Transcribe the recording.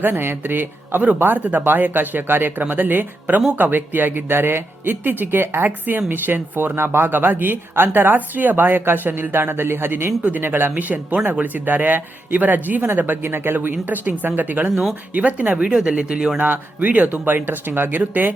ಗಗನಯಾತ್ರಿ. ಅವರು ಭಾರತದ ಬಾಹ್ಯಾಕಾಶ ಕಾರ್ಯಕ್ರಮದಲ್ಲಿ ಪ್ರಮುಖ ವ್ಯಕ್ತಿಯಾಗಿದ್ದಾರೆ. ಇತ್ತೀಚೆಗೆ ಆಕ್ಸಿಯಂ ಮಿಷನ್ 4ನ ಭಾಗವಾಗಿ ಅಂತಾರಾಷ್ಟ್ರೀಯ ಬಾಹ್ಯಾಕಾಶ ನಿಲ್ದಾಣದಲ್ಲಿ 18 ದಿನಗಳ ಮಿಷನ್ ಪೂರ್ಣಗೊಳಿಸಿದ್ದಾರೆ. ಇವರ ಜೀವನದ ಬಗ್ಗಿನ ಕೆಲವು ಇಂಟ್ರೆಸ್ಟಿಂಗ್ ಸಂಗತಿಗಳನ್ನು ಇವತ್ತಿನ ವಿಡಿಯೋದಲ್ಲಿ ತಿಳಿಯೋಣ. ವಿಡಿಯೋ ತುಂಬಾ ಇಂಟ್ರೆಸ್ಟಿಂಗ್ ಆಗಿರುತ್ತೆ.